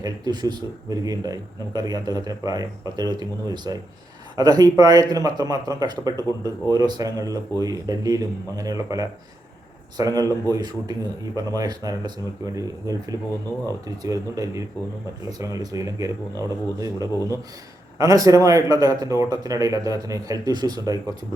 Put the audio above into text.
Health issues വരികയുണ്ടായി. നമുക്കറിയാം, അദ്ദേഹത്തിന് പ്രായം 73 വയസ്സായി. അദ്ദേഹം ഈ പ്രായത്തിലും അത്രമാത്രം കഷ്ടപ്പെട്ടുകൊണ്ട് ഓരോ സ്ഥലങ്ങളിൽ പോയി, ഡൽഹിയിലും അങ്ങനെയുള്ള പല സ്ഥലങ്ങളിലും പോയി ഷൂട്ടിങ്, ഈ പറഞ്ഞ മഹേഷ് നാരായണന്റെ സിനിമയ്ക്ക് വേണ്ടി ഗൾഫിൽ പോകുന്നു, തിരിച്ചു വരുന്നു, ഡൽഹിയിൽ പോകുന്നു, മറ്റുള്ള സ്ഥലങ്ങളിൽ ശ്രീലങ്കയിൽ പോകുന്നു, അവിടെ പോകുന്നു, ഇവിടെ പോകുന്നു. അങ്ങനെ സ്ഥിരമായിട്ടുള്ള അദ്ദേഹത്തിന്റെ ഓട്ടത്തിനിടയിൽ അദ്ദേഹത്തിന് ഹെൽത്ത് ഇഷ്യൂസ് ഉണ്ടായി. കുറച്ച്.